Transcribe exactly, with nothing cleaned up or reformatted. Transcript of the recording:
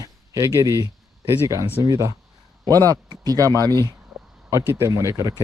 해결이 되지가 않습니다. 워낙 비가 많이 왔기 때문에 그렇게.